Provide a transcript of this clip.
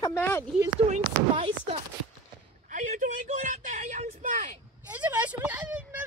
Command, he is doing spy stuff. Are you doing good out there, young spy?